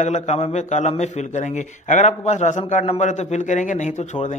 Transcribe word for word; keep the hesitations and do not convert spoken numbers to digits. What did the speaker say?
अलग अलग कॉलम में कॉलम में फिल करेंगे। अगर आपके पास ration card number है तो फिल करेंगे, नहीं तो छोड़ देंगे।